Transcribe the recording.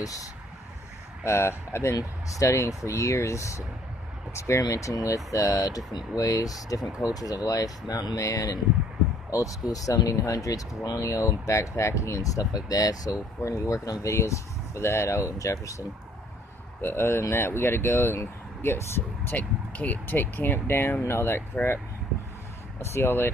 I've been studying for years, experimenting with different ways, different cultures of life, mountain man and old school 1700s, colonial, and backpacking and stuff like that. So we're going to be working on videos for that out in Jefferson. But other than that, we got to go and take camp down and all that crap. I'll see y'all later.